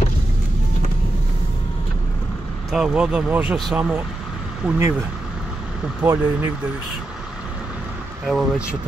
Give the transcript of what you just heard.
Ta voda može samo u njive, u polje i nigde više. Evo već je.